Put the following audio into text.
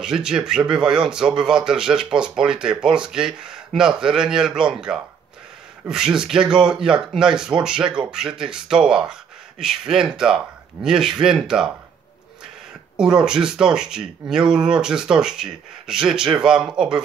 Życie przebywający obywatel Rzeczpospolitej Polskiej na terenie Elbląga. Wszystkiego jak najsłodszego przy tych stołach. Święta, nie święta. Uroczystości, nieuroczystości. Życzy Wam obywatel.